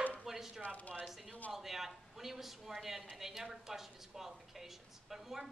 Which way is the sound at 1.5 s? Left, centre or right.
Centre.